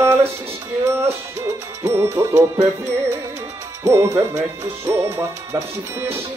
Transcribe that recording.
Στη σκιά σου τούτο το παιδί που δεν έχει σώμα να ψηφίσει.